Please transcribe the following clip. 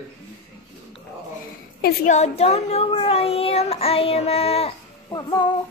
If y'all don't know where I am, I am at what mall?